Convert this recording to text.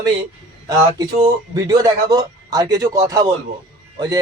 আমি কিছু ভিডিও দেখাবো আর কিছু কথা বলবো। ওই যে।